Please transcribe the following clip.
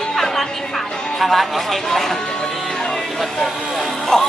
ทางร้านมีขาย ทางร้านมีเค้กไหม วันนี้วันเกิด